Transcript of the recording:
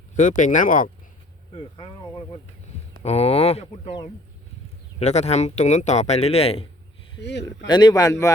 คือเปล่งน้ำออก เออข้างออกแล้วก็ อ๋อ เที่ยวพุ่นตอม แล้วก็ทำตรงนั้นต่อไปเรื่อยๆ แล้วนี่หว่าน